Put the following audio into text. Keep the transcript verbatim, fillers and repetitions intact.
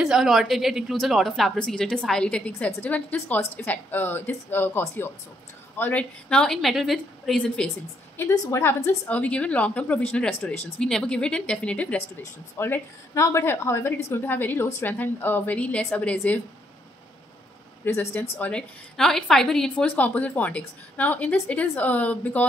A lot, it, it includes a lot of flap procedure. It is highly technique sensitive and it is cost effect, uh, it is uh, costly also. All right. Now in metal with resin facings, in this what happens is uh, we give in long-term provisional restorations. We never give it in definitive restorations. All right. Now, but however, it is going to have very low strength and uh, very less abrasive resistance. All right. Now in fiber reinforced composite pontics. Now in this it is uh, because